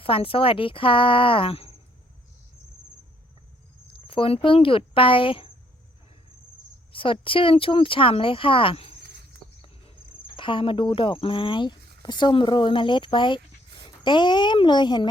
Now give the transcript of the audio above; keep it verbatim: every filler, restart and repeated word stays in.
ฝันสวัสดีค่ะ ฝนเพิ่งหยุดไป สดชื่นชุ่มฉ่ำเลยค่ะ พามาดูดอกไม้ผสมโรยเมล็ดไว้ เต็มเลยเห็นไหม